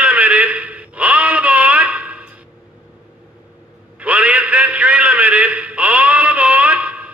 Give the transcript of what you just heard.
Limited. All aboard. 20th Century Limited. All aboard.